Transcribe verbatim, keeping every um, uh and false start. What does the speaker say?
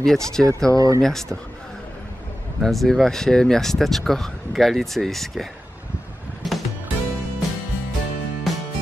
Wiedzcie to miasto. Nazywa się Miasteczko Galicyjskie.